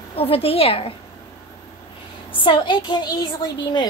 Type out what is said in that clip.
over there. So it can easily be moved.